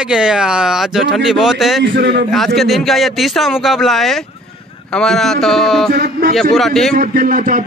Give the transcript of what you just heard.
कि आज ठंडी बहुत है। आज के दिन का ये तीसरा मुकाबला है हमारा, तो ये पूरा टीम।